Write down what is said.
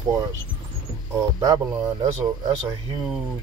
Parts of Babylon, that's a huge.